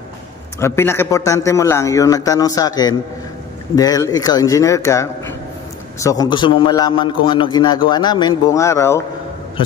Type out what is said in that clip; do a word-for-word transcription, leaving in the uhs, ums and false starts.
Ang pinaka-importante mo lang, yung nagtanong sa akin, dahil ikaw engineer ka, so kung gusto mo malaman kung ano ginagawa namin buong araw, so.